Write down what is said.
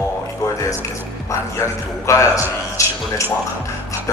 이거에 대해서 계속 많은 이야기들이 오가야지 이 질문에 정확한 답변.